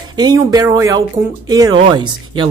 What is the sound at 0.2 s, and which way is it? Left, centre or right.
A woman's voice, centre.